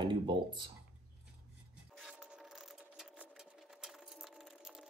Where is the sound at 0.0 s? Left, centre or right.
Centre.